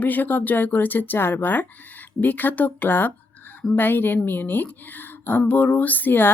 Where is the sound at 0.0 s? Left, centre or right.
Left.